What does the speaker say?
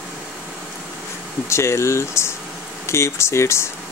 Gels keeps its.